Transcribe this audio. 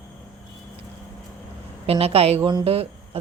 പിന്നെ കൈകൊണ്ട്.